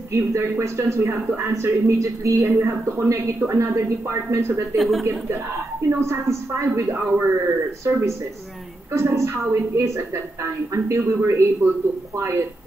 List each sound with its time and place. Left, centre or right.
0.1 s speech: right
4.7 s speech: centre
5.3 s speech: right
6.7 s speech: right
7.8 s speech: right